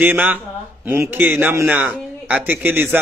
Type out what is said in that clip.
Ndjema, mumke namna atekeleza.